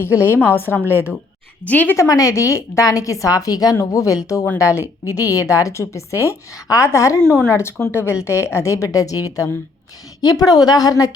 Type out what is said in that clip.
దిగులేం అవసరం లేదు. జీవితం అనేది దానికి సాఫీగా నువ్వు వెళ్తూ ఉండాలి. విధి ఏ దారి చూపిస్తే ఆ దారిని నువ్వు నడుచుకుంటూ వెళ్తే అదే బిడ్డ జీవితం. ఇప్పుడు ఉదాహరణకి.